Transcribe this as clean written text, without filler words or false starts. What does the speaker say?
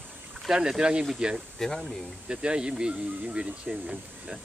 当然，这样一点，对他名，这样一米人签名。